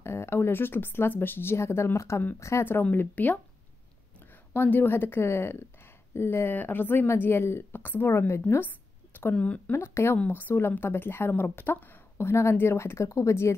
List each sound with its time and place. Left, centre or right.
0.0 s a woman's voice: left
2.6 s speech: left
4.6 s a woman's voice: left
9.1 s speech: left
9.7 s a woman's voice: left